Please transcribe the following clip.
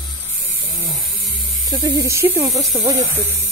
Что-то верещит, ему просто водят тут.